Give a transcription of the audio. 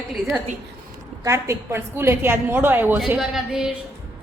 એકલી જ હતી. કાર્તિક પણ સ્કૂલેથી આજ મોડો આવ્યો છે. દ્વારકાધીશ.